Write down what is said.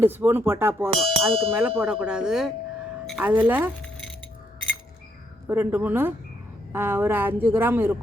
2 spoon போட்டால் போதும், அதுக்கு மேலே போடக்கூடாது. அதில் ஒரு 2-3 ஒரு 5 கிராம் இருக்கும்.